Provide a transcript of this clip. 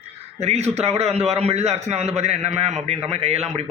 இந்த ரீல் சுத்ரா கூட வந்து வரும்பொழுது அர்ச்சனா வந்து பார்த்தீங்கன்னா என்ன மேம் அப்படின்ற மாதிரி கையெல்லாம் பிடிப்பாங்க.